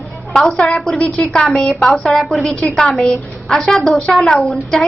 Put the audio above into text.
पावसाळ्यापूर्वीची कामे, पावसाळ्यापूर्वीची कामे अशा धोशा लावून.